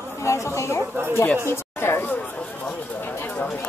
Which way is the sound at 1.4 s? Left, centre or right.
Left.